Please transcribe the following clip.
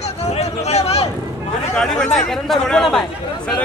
गाड़ी। करण भाई, रुको ना भाई।